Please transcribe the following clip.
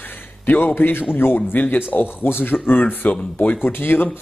Die Europäische Union will jetzt auch russische Ölfirmen boykottieren.